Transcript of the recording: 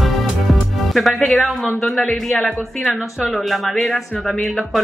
Me parece que da un montón de alegría a la cocina, no solo la madera, sino también los